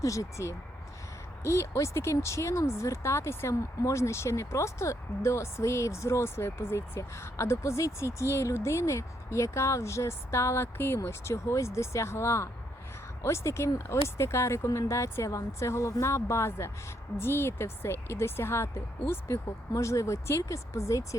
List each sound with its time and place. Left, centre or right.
0.0 s speech: left